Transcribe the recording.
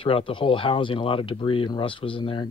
Throughout the whole housing, a lot of debris and rust was in there.